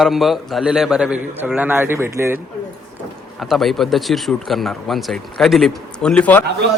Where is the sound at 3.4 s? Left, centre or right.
Centre.